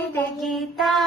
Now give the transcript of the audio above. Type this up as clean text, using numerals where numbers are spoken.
Gita.